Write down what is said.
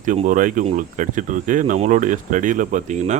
9 ரூபாய்க்கு உங்களுக்கு கிடச்சிட்டு இருக்குது. நம்மளுடைய ஸ்டடியில் பார்த்தீங்கன்னா.